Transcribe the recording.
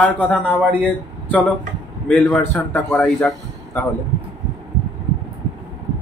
আর কথা না বাড়িয়ে চলো মেল ভার্সনটা করাই যাক তাহলে।